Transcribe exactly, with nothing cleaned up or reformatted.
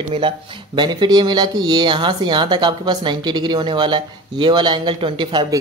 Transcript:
मिला? बेनिफिट ये मिला कि ये यहाँ से यहाँ तक आपके पास नब्बे डिग्री होने वाला है, ये वाला एंगल पच्चीस डिग्री।